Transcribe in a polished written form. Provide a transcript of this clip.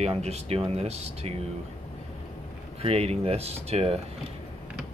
I'm just doing this to creating this to